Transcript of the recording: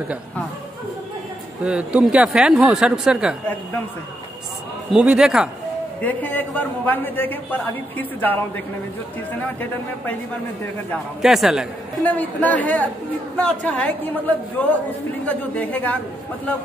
का। हाँ। तो तुम क्या फैन हो शाहरुख सर का? एकदम से। मूवी देखा? देखें एक बार मोबाइल में देखें, पर अभी फिर से जा रहा हूँ देखने में, जो सिनेमा थिएटर में पहली बार मैं देखने जा रहा हूँ। कैसा लगा? देखने में इतना है, इतना अच्छा है कि मतलब जो उस फिल्म का जो देखेगा मतलब।